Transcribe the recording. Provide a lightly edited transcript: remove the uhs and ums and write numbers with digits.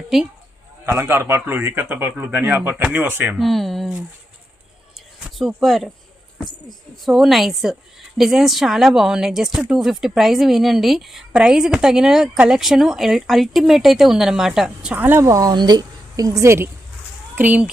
కలంకార పట్లు, ఇక్కత్త పట్లు, ధనియా పట్లు అన్ని వస్తాయమ్మా. Super, so nice. Designs చాలా బాగున్నాయి. జస్ట్ 250 ప్రైస్ వినండి. ప్రైస్కి తగిన కలెక్షన్ అల్టిమేట్ అయితే ఉందన్నమాట. చాలా బాగుంది. Pink zari cream.